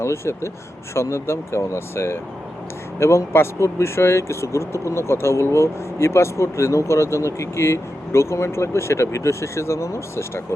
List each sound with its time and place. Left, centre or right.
0.0 s speech: left